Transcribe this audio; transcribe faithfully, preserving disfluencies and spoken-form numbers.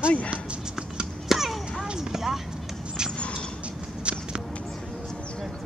哎呀！哎呀！